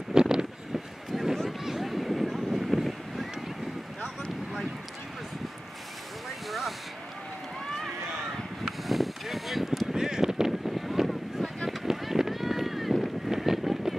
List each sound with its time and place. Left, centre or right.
0.1 s vehicle: centre
1.1 s run: centre
1.6 s vehicle: centre
8.6 s a sound: centre
11.4 s a sound: centre
11.8 s run: centre